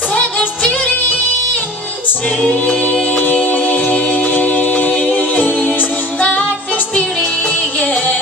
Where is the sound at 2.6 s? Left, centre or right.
Left.